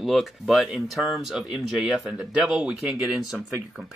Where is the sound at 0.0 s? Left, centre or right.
Centre.